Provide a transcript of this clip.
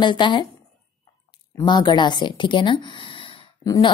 मिलता है? महागड़ा से, ठीक है ना।